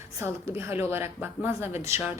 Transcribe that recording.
Sağlıklı bir hal olarak bakmazlar ve dışarıda